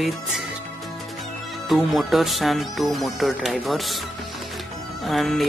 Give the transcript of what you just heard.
With two motors and two motor drivers, and.